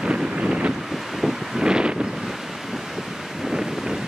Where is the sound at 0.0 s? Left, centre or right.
Centre.